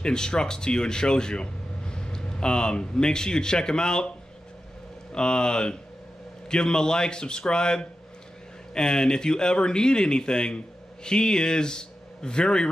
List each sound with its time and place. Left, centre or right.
0.0 s speech: centre
5.1 s speech: left